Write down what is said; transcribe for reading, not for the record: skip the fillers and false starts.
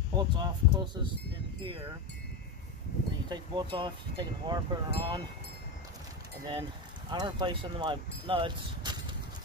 Bolts off closest in here. Then you take the bolts off, you take the wire puller on, and then I'm replacing my nuts.